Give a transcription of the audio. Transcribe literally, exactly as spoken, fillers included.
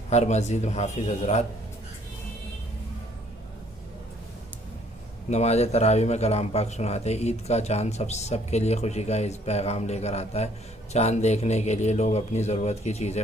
हर मस्जिद में हाफिज़ हज़रात नमाज़ तरावीह में कलाम पाक सुनाते हैं। ईद का चांद सब सबके लिए खुशी का इस पैगाम लेकर आता है। चांद देखने के लिए लोग अपनी ज़रूरत की चीज़ें।